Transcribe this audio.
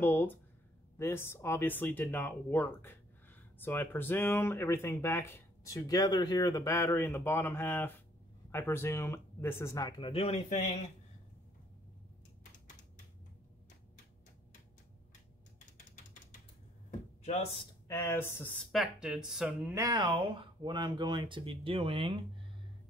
This obviously did not work. So I presume everything back together here, the battery in the bottom half. I presume this is not going to do anything. Just as suspected. So now what I'm going to be doing